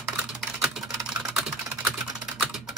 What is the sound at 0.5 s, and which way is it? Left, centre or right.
Typing, centre.